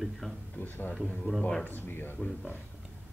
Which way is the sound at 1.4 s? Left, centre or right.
Centre.